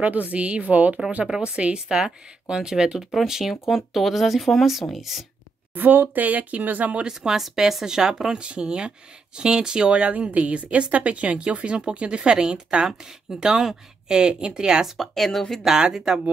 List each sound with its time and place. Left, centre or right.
0.0 s a woman's voice: right; by 5.2 s centre
5.8 s speech: right
7.1 s a woman's voice: centre
15.0 s a woman's voice: centre
15.6 s speech: centre